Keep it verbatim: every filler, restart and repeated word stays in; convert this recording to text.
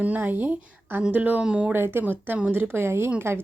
ఉన్నాయి. అందులో మూడు అయితే మొత్తం ముదిరిపోయాయి. ఇంకా అవి.